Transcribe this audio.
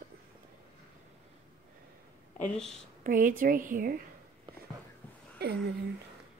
I just braids right here, and then.